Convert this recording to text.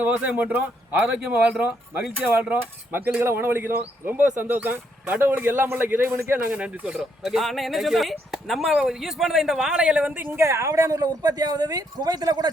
விவசாயம் பண்றோம், ஆரோக்கியமா வாழ்றோம், மகிழ்ச்சியா வாழ்றோம், மக்களுக்கெல்லாம் உணவளிக்கிறோம். ரொம்ப சந்தோஷம். கடவுளுக்கு எல்லாம் வல்ல இறைவனுக்கே நாங்க நன்றி சொல்றோம். ஓகே. அண்ணா என்ன சொல்றீங்க? நம்ம யூஸ் பண்ற இந்த வாழை இலை வந்து இங்க ஆவடையானூர்ல உற்பத்தி ஆகுது, குவைத்துல கூட.